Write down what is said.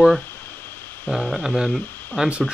And then I'm so